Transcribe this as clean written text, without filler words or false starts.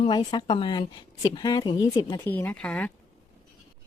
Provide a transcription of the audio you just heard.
ไว้สักประมาณ 15-20 นาทีนะคะ